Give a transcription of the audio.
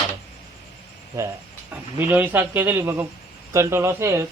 હે બિલોણી શાક કે દિલી મગ કંટ્રોલ હશે.